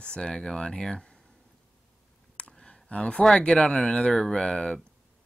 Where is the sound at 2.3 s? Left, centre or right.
Left.